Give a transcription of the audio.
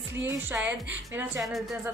इसलिए शायद मेरा चैनल इतना ज़्यादा।